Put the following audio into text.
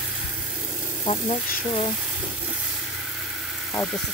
But make sure how this is.